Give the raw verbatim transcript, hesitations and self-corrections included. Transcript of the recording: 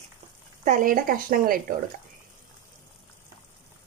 തലയുടെ കഷ്ണങ്ങൾ ഇട്ട് കൊടുക്കാം.